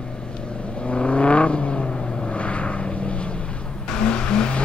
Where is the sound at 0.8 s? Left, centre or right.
Left.